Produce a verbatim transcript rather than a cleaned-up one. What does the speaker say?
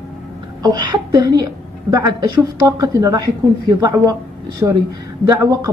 أو حتى هني بعد أشوف طاقة إنه راح يكون في ضعوة سوري دعوة.